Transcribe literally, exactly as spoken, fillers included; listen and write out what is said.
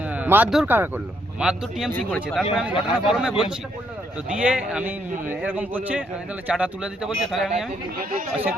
মারধর কারা করলো? মারধর টিএমসি করেছে। তারপরে আমি ঘটনাক্রমে বলছি তো দিয়ে আমি উম, এরকম করছে, আমি তাহলে চাটা তুলে দিতে বলছে, তাহলে আমি আমি সে।